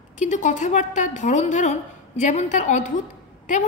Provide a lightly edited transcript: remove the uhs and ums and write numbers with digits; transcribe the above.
কিন্তু কথাবার্তার ধরন ধারণ যেমন তার অদ্ভুত, তেমন।